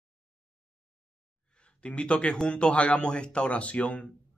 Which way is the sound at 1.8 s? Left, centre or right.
Left.